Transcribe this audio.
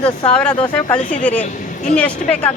1000 ದೋಸೆ ಕಳಿಸಿದ್ದೀರಿ, ಇನ್ನು ಎಷ್ಟು ಬೇಕಾಗ್ತದೆ?